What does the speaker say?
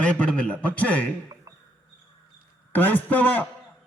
പറയപ്പെടുന്നില്ല. പക്ഷേ ക്രൈസ്തവ